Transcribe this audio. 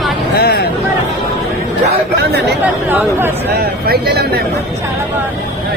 బాగుందండి. ఫైట్ ఎలా ఉన్నాయమ్మా? చాలా బాగుంది.